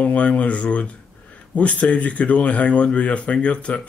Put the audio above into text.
Langlands Road. Most times you could only hang on with your fingertips.